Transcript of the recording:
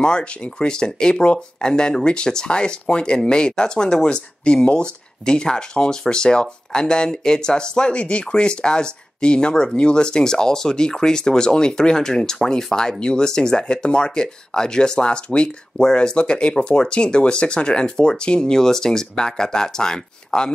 March, increased in April, and then reached its highest point in May. That's when there was the most detached homes for sale. And then it's slightly decreased as the number of new listings also decreased. There was only 325 new listings that hit the market just last week, whereas look at April 14th, there was 614 new listings back at that time.